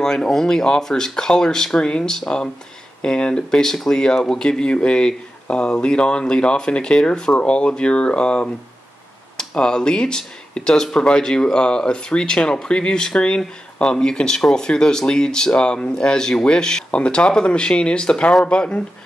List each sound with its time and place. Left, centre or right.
0.0 s speech: centre